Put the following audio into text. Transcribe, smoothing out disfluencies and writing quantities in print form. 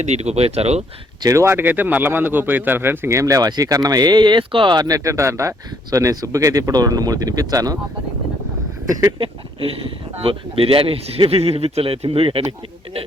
దీనికి ఉపయోగిస్తారు. చెడు వాటికైతే మరల మందుకు ఉపయోగిస్తారు ఫ్రెండ్స్. ఇంకేం లేవు, వశీకరణం ఏ వేసుకో అన్నట్టు అంట. సో నేను సుబ్బుకైతే ఇప్పుడు 2-3 తినిపించాను. బిర్యానీ తినిపించలేదు తిందు కానీ.